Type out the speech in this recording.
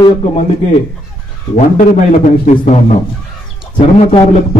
61 మందికి ఒంటరి మహిళ పెన్షన్ ఇస్తా ఉన్నాం. చర్మకారులకు.